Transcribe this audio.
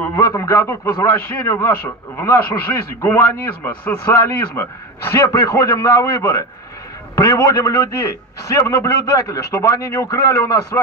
В этом году к возвращению в нашу жизнь гуманизма, социализма. Все приходим на выборы, приводим людей, все в наблюдатели, чтобы они не украли у нас с вами.